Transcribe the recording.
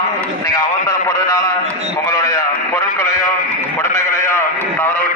நீங்க அவசரப்படுறதுனால உங்களுடைய பொருட்களையோ உடைமைகளையோ தவற விட்டு.